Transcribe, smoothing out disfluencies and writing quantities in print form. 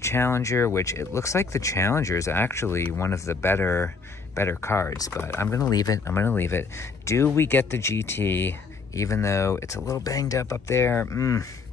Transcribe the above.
Challenger, which it looks like the Challenger is actually one of the better cards, but I'm going to leave it. I'm going to leave it. Do we get the GT, even though it's a little banged up up there?